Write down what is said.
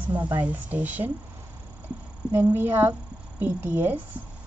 Mobile station. Then we have PTS.